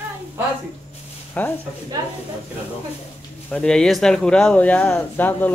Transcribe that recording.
Fácil. Fácil. Bueno, y ahí está el jurado ya dando.